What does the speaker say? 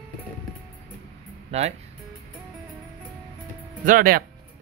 Đấy. Rất là đẹp.